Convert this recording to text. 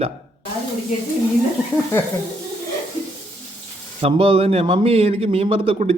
സംഭവം അത് തന്നെയാ. മമ്മി എനിക്ക് മീൻ വറുത്ത കൂട്ടി.